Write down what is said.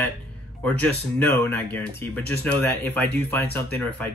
Or just know, not guarantee, but just know that if I do find something or if I